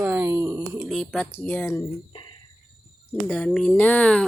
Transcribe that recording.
Ay, ilipat yan. Ang dami na.